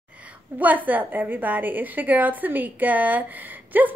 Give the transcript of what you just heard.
What's up, everybody? It's your girl, Tamika. Just